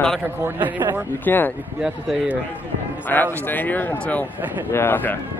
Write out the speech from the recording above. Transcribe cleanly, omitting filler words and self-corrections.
Not a Concordia anymore? You can't. You have to stay here. I have to stay here until... Okay.